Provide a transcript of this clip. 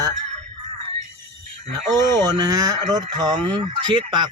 นะโอ้นะฮะรถของชิดปาก